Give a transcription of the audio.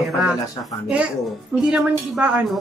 Padala sa family ko. Hindi naman, di ba, ano,